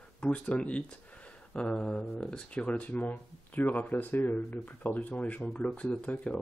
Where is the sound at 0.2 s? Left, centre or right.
Centre.